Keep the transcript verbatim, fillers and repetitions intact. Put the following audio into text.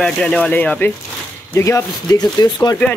Mat रहने वाले हैं यहाँ पे, जो कि आप देख सकते हो स्कॉर्पियो।